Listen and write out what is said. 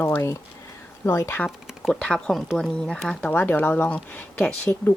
รอยทับกดทับของตัวนี้นะคะ แต่ว่าเดี๋ยวเราลองแกะเช็คดู